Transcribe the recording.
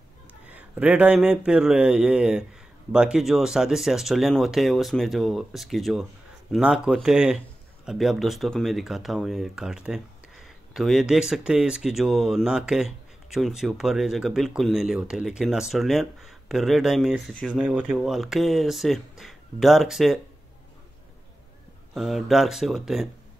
Red आई में फिर ये बाकी जो सादे से ऑस्ट्रेलियन होते हैं उसमें जो इसकी जो नाक होते हैं, अभी आप दोस्तों को मैं दिखाता हूँ, ये काटते हैं तो ये देख सकते हैं इसकी जो नाक है चोंच से ऊपर ये जगह बिल्कुल नीले होते हैं। लेकिन ऑस्ट्रेलियन फिर रेड आई में ऐसी चीज़ नहीं होती, वो हल्के से डार्क से होते हैं।